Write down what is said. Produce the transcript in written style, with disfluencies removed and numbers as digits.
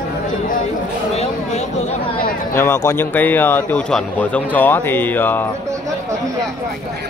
Nhưng mà có những cái tiêu chuẩn của giống chó thì.